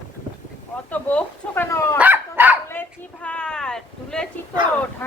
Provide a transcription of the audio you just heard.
অত বকছো কেন? তুলেছি ভাত, তুলেছি তো।